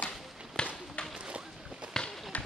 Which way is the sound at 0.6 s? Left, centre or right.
Centre.